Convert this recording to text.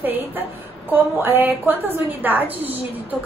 Feita, quantas unidades de